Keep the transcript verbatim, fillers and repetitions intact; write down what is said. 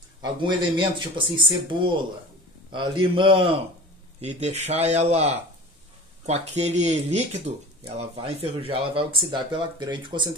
Algum elemento, tipo assim, cebola, limão, e deixar ela com aquele líquido, ela vai enferrujar, ela vai oxidar pela grande concentração.